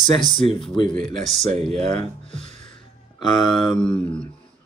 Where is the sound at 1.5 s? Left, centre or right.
Right.